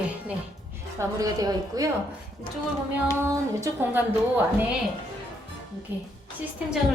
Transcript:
네, 마무리가 되어 있고요. 이쪽을 보면 이쪽 공간도 안에 이렇게 시스템장을